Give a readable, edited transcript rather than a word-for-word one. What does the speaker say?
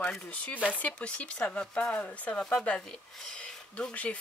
Dessus, bah, c'est possible, ça va pas baver. Donc j'ai